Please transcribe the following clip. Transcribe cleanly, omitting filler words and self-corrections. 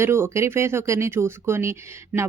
ఒకరి ఫేస్ ఒకరిని చూసుకొని.